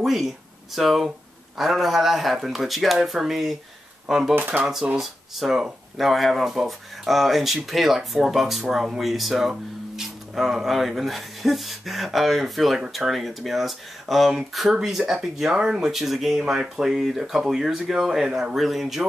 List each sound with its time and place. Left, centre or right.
0.0 s speech: centre
4.4 s speech: right
4.9 s speech: centre